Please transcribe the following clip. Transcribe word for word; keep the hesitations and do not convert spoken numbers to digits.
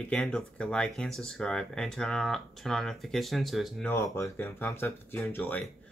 Again, don't forget to like and subscribe and turn on, turn on notifications so there's no uploads. Give a thumbs up if you enjoy.